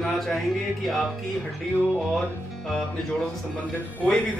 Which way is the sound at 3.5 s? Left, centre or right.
Left.